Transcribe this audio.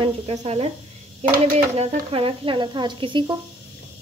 बन चुका है सालन। ये मैंने भेजना था, खाना खिलाना था आज किसी को।